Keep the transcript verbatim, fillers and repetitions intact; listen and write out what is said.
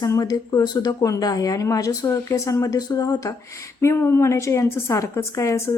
केसांमध्ये सुद्धा कोंडा आहे आणि माझ्या स्व केसांमध्ये सुद्धा होता. मी म्हणायचे, यांचं सारखंच काय असं.